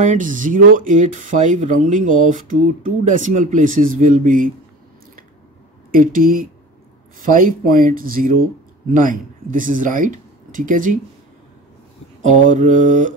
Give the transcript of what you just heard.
085 rounding off to two decimal places will be 85.09. This is right. ठीक है जी। और।